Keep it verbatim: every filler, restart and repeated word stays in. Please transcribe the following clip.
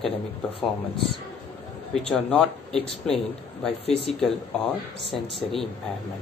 Academic performance, which are not explained by physical or sensory impairment.